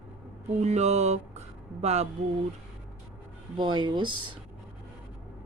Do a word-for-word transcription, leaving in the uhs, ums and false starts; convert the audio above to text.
পুলক বাবুর বয়স।